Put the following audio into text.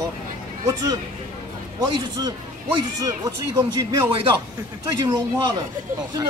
我吃，我一直吃，我一直吃，我吃1公斤没有味道，这已经融化了，真的。